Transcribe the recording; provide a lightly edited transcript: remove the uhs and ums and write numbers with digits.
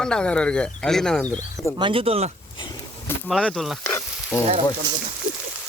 வேற இருக்கு, க்ளீனாக வந்துடும். மஞ்சள் தூள்ண்ணா, மிளகாய் தூள்ண்ணா.